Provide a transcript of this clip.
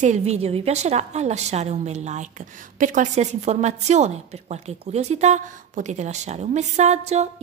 Se il video vi piacerà, a lasciare un bel like. Per qualsiasi informazione, per qualche curiosità, potete lasciare un messaggio.